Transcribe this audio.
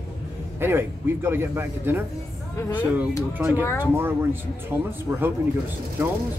Anyway, we've got to get back to dinner. So we'll try and get tomorrow. We're in St. Thomas. We're hoping to go to St. John's.